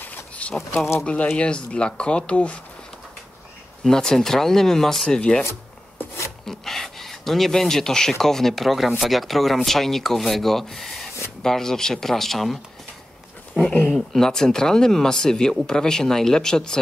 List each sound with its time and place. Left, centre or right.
0.0 s insect: left
1.0 s speech: left
3.8 s speech: centre
6.4 s speech: centre
13.9 s speech: centre